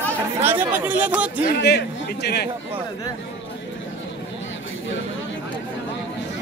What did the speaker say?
राजा पकड़ ले तो। पीछे।